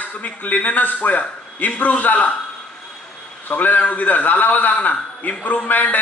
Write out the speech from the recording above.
तुमी क्लिनिनस पळया, इम्प्रूव जाला. सगळे जाण उगी जाला हो जावंक ना इम्प्रुवमेंट.